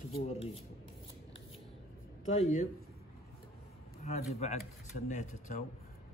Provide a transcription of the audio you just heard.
بوريكم. طيب هذه بعد سنيته تو.